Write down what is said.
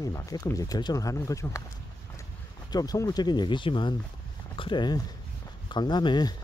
맞게끔 이제 결정을 하는 거죠. 좀 속물적인 얘기지만 그래, 강남에.